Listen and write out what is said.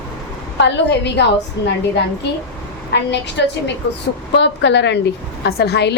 పళ్ళు హెవీగా వస్తుందండి దానికి. అండ్ నెక్స్ట్ వచ్చి మీకు సూపర్ కలర్ అండి, అసలు హైలైట్.